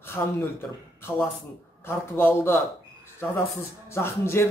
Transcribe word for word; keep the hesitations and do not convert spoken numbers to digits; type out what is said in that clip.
Ханын өлтіріп, қаласын тартып алды. Жазасыз жақын жер.